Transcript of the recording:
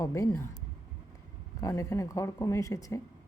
হবে না, কারণ এখানে ঘর কমে এসেছে।